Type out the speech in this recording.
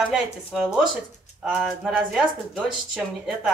Оставляйте свою лошадь на развязках дольше, чем это.